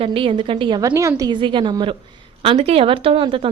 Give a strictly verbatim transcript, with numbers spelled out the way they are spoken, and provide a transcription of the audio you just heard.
ఎందుకంటే ఎవరిని అంత ఈజీగా నమ్మరు. అందుకే ఎవరితోనూ అంత.